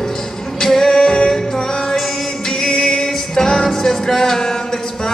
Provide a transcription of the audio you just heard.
Que no hay distancias grandes.